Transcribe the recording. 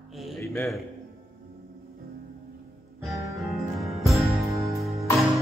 Amen.